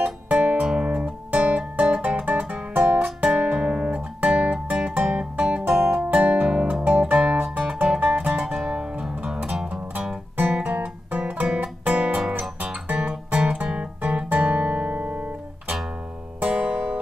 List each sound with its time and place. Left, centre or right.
0.0 s music: right
5.7 s music: right
6.1 s music: right
10.3 s music: right
11.5 s music: right
12.8 s guitar: right
16.4 s music: right